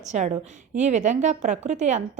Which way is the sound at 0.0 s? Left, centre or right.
Right.